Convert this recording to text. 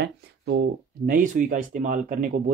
तो नई सुई का इस्तेमाल करने को।